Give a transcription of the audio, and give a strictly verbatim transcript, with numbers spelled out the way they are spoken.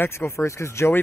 Mexico first because Joey